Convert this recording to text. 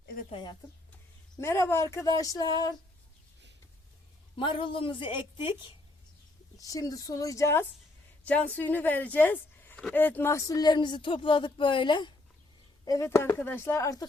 Evet hayatım. Merhaba arkadaşlar. Marulumuzu ektik. Şimdi sulayacağız. Can suyunu vereceğiz. Evet, mahsullerimizi topladık böyle. Evet arkadaşlar, artık.